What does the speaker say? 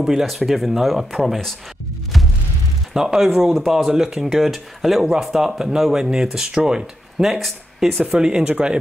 Be less forgiving though, I promise. Now overall the bars are looking good, a little roughed up but nowhere near destroyed. Next, it's a fully integrated